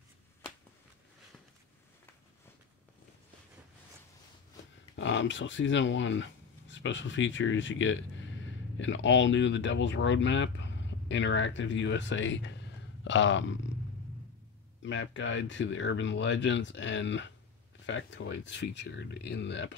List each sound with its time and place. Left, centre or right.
4.9 s speech: left
14.8 s speech: left